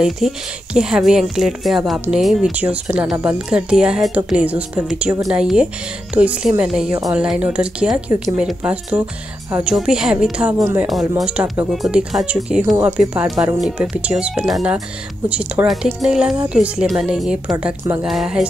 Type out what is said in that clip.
थी कि heavy anklet पे अब आपने वीडियोस बनाना बंद कर दिया है, तो प्लीज़ उस पर वीडियो बनाइए। तो इसलिए मैंने ये ऑनलाइन ऑर्डर किया, क्योंकि मेरे पास तो जो भी हैवी था वो मैं ऑलमोस्ट आप लोगों को दिखा चुकी हूँ। अभी बार बार उन्हीं पे वीडियोस बनाना मुझे थोड़ा ठीक नहीं लगा, तो इसलिए मैंने ये प्रोडक्ट मंगाया है।